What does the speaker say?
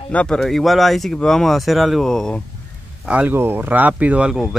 No, pero igual ahí sí que vamos a hacer algo rápido, algo